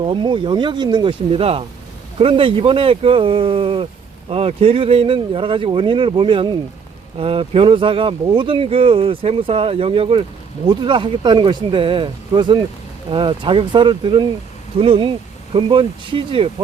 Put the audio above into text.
업무 영역이 있는 것입니다. 그런데 이번에 계류되어 있는 여러 가지 원인을 보면 변호사가 모든 그 세무사 영역을 모두 다 하겠다는 것인데, 그것은 자격사를 두는 근본 취지,